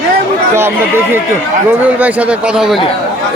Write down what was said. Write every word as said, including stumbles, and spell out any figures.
তো আমরা দেখি একটু রবিউল ভাইয়ের সাথে কথা বলি।